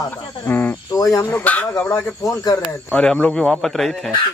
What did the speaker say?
तो वही हम लोग घबरा घबरा के फोन कर रहे थे। अरे हम लोग भी वहाँ पत रही थे।